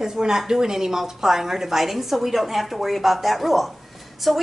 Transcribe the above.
Because we're not doing any multiplying or dividing, so we don't have to worry about that rule. So we